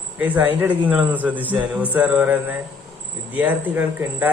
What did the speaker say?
Guys, അതിന്റെ ഇടയ്ക്ക് നിങ്ങളൊന്ന് ശ്രദ്ധിച്ചാ ന്യൂസുകാർ പറയുന്നത് വിദ്യാർത്ഥികൾക്ക്.